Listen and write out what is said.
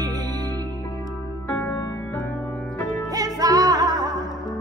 His eyes.